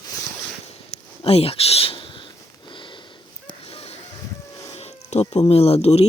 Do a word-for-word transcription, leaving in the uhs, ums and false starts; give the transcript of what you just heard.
А як же ж? То помила доріжку.